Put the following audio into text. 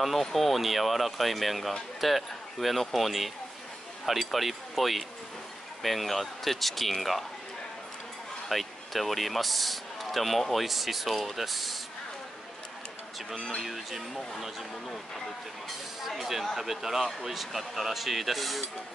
下の方に柔らかい麺があって、上の方にパリパリっぽい麺があって、チキンが入っております。とても美味しそうです。自分の友人も同じものを食べてます。以前食べたら美味しかったらしいです。